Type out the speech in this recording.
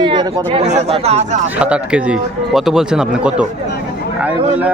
7-8 KG. কত বলছেন আপনি? কত? আমি বললাম।